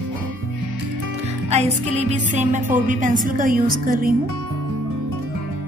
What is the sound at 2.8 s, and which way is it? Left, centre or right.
A woman's voice, centre.